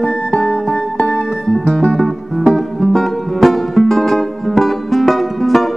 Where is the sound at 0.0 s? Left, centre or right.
Left.